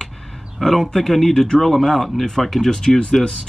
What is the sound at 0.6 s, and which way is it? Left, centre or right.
Speech, centre.